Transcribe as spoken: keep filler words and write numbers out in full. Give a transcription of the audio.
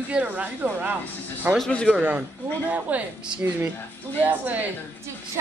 You get around. You go around. How am I supposed to go around? Go that way. Excuse me. Go that way. Dude,